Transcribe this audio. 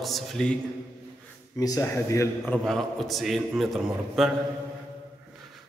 السفلي، مساحة ديال 94 متر مربع.